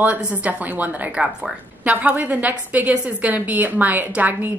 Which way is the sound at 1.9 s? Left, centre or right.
Right.